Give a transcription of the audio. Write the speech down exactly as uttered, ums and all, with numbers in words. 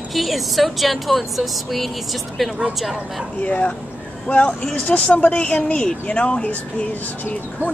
He is so gentle and so sweet. He's just been a real gentleman. Yeah. Well, he's just somebody in need, you know. He's, he's, he's who